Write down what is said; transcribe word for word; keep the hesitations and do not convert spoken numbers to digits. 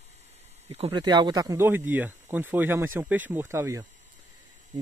E completei a água, tá com dois dias. Quando foi já amanheceu um peixe morto ali, ó.